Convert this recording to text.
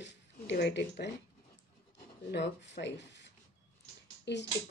Divided by log 5 is.